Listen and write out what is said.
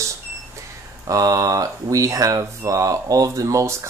We have all of the most